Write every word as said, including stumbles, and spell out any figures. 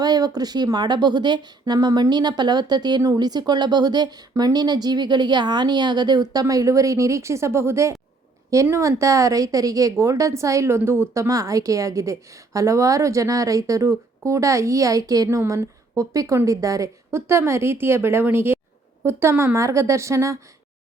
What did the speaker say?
ಸಾವಯವ ಕೃಷಿ ಮಾಡಬಹುದೇ? ನಮ್ಮ ಮಣ್ಣಿನ ಫಲವತ್ತತೆಯನ್ನು ಉಳಿಸಿಕೊಳ್ಳಬಹುದೇ? ಮಣ್ಣಿನ ಜೀವಿಗಳಿಗೆ ಹಾನಿಯಾಗದೆ ಉತ್ತಮ ಇಳುವರಿ ನಿರೀಕ್ಷಿಸಬಹುದೇ ಎನ್ನುವಂತಹ ರೈತರಿಗೆ ಗೋಲ್ಡನ್ ಸಾಯಿಲ್ ಒಂದು ಉತ್ತಮ ಆಯ್ಕೆಯಾಗಿದೆ. ಹಲವಾರು ಜನ ರೈತರು ಕೂಡ ಈ ಆಯ್ಕೆಯನ್ನು ಮನ್ ಒಪ್ಪಿಕೊಂಡಿದ್ದಾರೆ. ಉತ್ತಮ ರೀತಿಯ ಬೆಳವಣಿಗೆ, ಉತ್ತಮ ಮಾರ್ಗದರ್ಶನ.